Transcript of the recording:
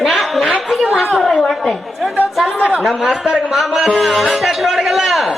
ನಾಚಿಗೆ master ಹೊಟ್ಟೆ ಚಾಲು ಮಾಡು. ನಮ್ಮ ಮಾಸ್ತರ್ಗ ಮಾಮ ಅಂತ ನೋಡಗಲ್ಲ.